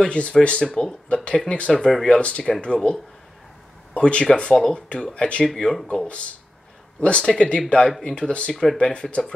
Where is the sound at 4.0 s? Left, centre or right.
Left.